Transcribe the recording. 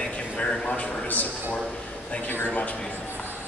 Thank him very much for his support. Thank you very much, Peter.